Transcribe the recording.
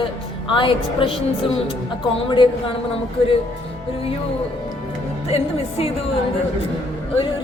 ആ എക്സ്പ്രഷൻസും ആ കോമഡിയൊക്കെ കാണുമ്പോൾ നമുക്കൊരു അയ്യോ, എന്ത് മിസ് ചെയ്തു, എന്ത് ഒരു.